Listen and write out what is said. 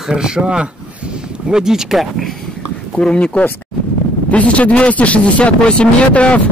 Хорошо. Водичка Курумниковская. 1268 метров.